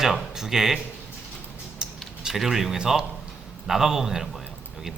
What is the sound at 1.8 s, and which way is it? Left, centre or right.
Typing, centre.